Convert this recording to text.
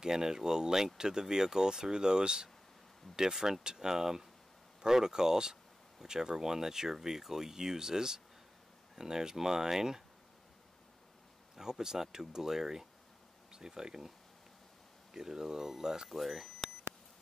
Again, it will link to the vehicle through those different protocols, whichever one that your vehicle uses. And there's mine. I hope it's not too glary. See if I can get it a little less glary.